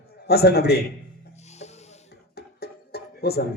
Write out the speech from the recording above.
வா சாமி, அப்படி. ஓ சாமி.